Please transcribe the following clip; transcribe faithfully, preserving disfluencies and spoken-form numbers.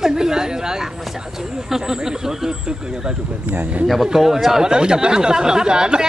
Mấy cái số trước trước người ta chụp hình. Dạ, dạ. Dạ bà cô sợ tuổi.